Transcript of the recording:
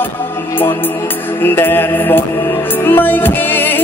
มน แดดฝนไม่คิ